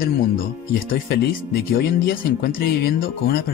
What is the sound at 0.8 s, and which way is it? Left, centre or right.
Speech, left.